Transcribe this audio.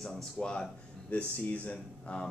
On the squad this season.